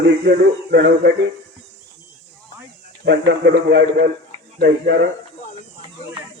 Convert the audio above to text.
चेंडू प्रणवसाठी. पंचांकडून wide ball चा इशारा.